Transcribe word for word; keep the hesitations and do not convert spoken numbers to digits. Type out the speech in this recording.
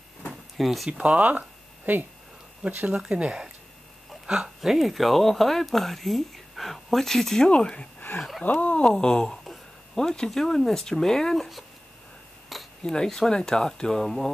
Can you see Pa? Hey, what you looking at? There you go. Hi, buddy. What you doing? Oh, what you doing, Mister Man? He likes when I talk to him. Oh.